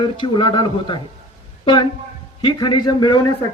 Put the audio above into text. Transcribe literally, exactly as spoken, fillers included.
ची उलाढाल होत आहे. पण ही खनिजं मिळवण्यासाठी.